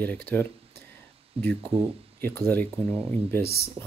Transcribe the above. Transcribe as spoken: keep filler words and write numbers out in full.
Directeur. Du coup يقدر يكونوا une baisse.